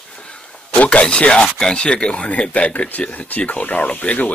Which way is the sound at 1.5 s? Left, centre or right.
Left.